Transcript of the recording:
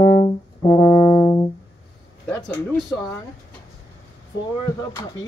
That's a new song for the puppy.